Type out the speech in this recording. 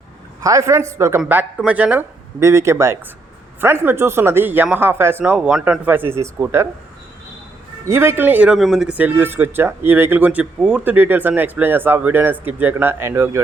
Hi friends, welcome back to my channel BVK Bikes. Friends, మీరు చూస్తున్నది Yamaha Fascino 125 cc scooter. ఈ వెహికల్ని ఈరోజు మీ ముందుకు సేల్ తీసుకొచ్చా. ఈ వెహికల్ గురించి పూర్తి డీటెయిల్స్ అన్ని ఎక్స్ప్లెయిన్ చేస్తా. వీడియోని స్కిప్ చేయకుండా ఎండ్ వరకు.